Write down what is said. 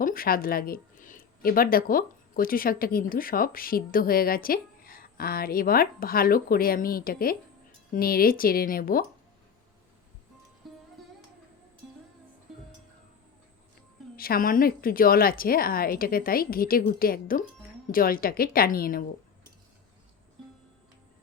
স্বাদ লাগে। এবার দেখো কচু শাকটা কিন্তু সব সিদ্ধ হয়ে গেছে। আর এবার ভালো করে আমি এটাকে নেড়ে চেড়ে নেব। সামান্য একটু জল আছে, আর এটাকে তাই ঘেটে ঘুটে একদম জলটাকে টানিয়ে নেব।